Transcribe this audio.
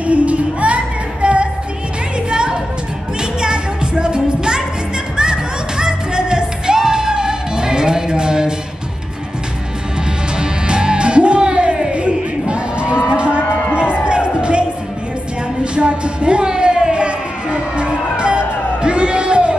Under the sea. There you go. We got no troubles. Life is the bubbles under the sea. All right, guys. Way! Heart plays the heart, bass plays the bass, and they're sounding sharp. The best. Way! Here we go.